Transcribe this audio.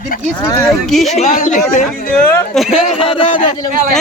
কি?